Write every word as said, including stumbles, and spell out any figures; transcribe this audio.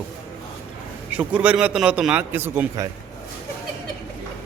শুক্রবার মতন অত না, কিছু কম খায়।